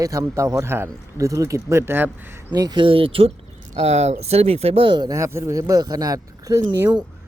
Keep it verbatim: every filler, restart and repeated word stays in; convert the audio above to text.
ทำเตาเผาถ่านหรือธุรกิจมืดนะครับ นี่คือชุด เซรามิกไฟเบอร์นะครับเซรามิกไฟเบอร์ขนาดครึ่งนิ้ว